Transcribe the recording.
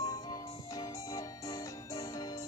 (no speech)